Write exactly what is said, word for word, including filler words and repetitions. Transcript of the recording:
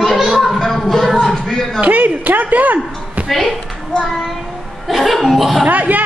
Cade, count down. Ready? One. Not yet.